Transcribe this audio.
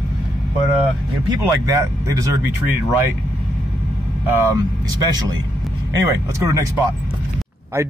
But you know, people like that, they deserve to be treated right, especially. Anyway, let's go to the next spot. I